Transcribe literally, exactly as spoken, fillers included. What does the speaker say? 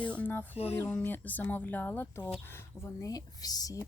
На Флоріумі замовляла, то вони всі.